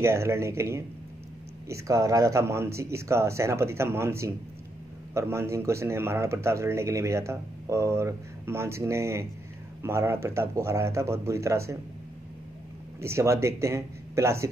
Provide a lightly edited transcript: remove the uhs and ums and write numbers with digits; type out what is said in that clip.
गया था लड़ने के लिए। इसका राजा था मानसिंह, इसका सेनापति था मानसिंह, और मानसिंह को इसने महाराणा प्रताप से लड़ने के लिए भेजा था और मानसिंह ने महाराणा प्रताप को हराया था बहुत बुरी तरह से। इसके बाद देखते हैं प्लासी।